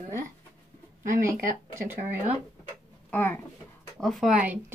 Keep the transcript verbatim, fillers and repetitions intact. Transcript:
My makeup tutorial, or before I